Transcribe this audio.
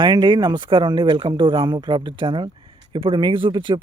Hi అండి, నమస్కారం అండి. Welcome to Ramu property channel. ఇప్పుడు మీకు చూపించే